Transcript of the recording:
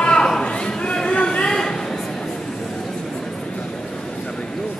Se arregló.